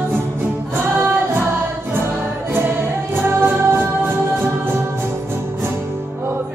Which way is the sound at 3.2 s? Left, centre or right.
Right.